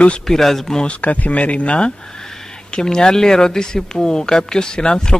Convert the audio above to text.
Πειρασμούς καθημερινά. Και μια άλλη ερώτηση που κάποιος συνάνθρωπος